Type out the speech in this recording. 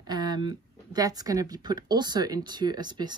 That's going to be put also into a